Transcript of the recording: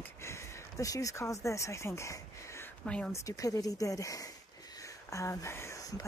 The shoes caused this. I think my own stupidity did. But